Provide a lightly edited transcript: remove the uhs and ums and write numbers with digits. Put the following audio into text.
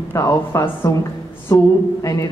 Der Auffassung, so eine